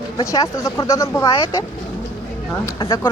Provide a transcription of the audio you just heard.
Ви часто за кордоном буваєте? А? За